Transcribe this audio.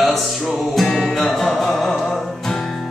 Astronaut.